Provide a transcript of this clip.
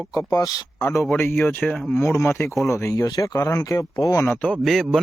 કપાસ આડો પડી ગયો છે, મૂળમાંથી ખોલો થઈ ગયો છે, કારણ કે પવન હતો. બે.